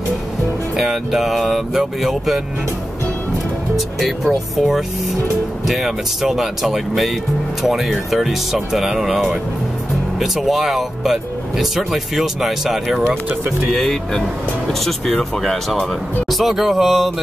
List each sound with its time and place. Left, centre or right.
0.7 s speech: centre
3.7 s speech: centre
13.7 s speech: centre